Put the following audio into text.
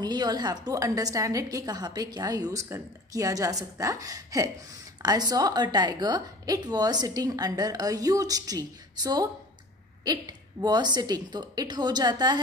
Only you all have to understand it कि कहाँ पे क्या यूज किया जा सकता है। I saw a tiger, it was sitting under a huge tree. So it was sitting, तो it हो जाता है।